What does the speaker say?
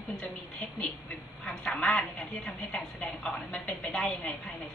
คุณจะมีเทคนิคหรือความสามารถในการที่จะทำให้การแสดงออกนั้นมันเป็นไปได้ยังไงภายใน